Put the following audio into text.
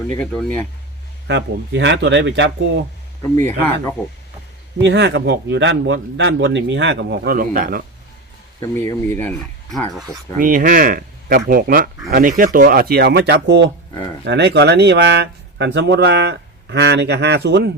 ตัวนี้ก็ตัวเนี้ย ครับผมที่หาตัวใดไปจับคู่ ก็มี5กับ6 มี5กับ6อยู่ด้านบน ด้านบนนี่มี5กับ6แล้วหลวงตาเนาะ จะมีก็มีนั่นแหละ5กับ6 มี5กับ6เนาะอันนี้คือตัวเอาที่เอามาจับคู่ เออ ในกรณีว่าคันสมมติว่า5นี่ก็50